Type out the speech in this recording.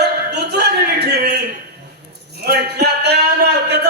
दुसरा गडी ठेवीन. म्हटलं आता मालकाचा.